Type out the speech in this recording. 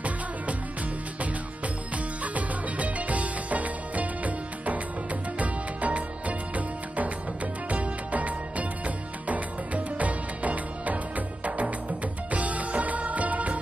(no speech)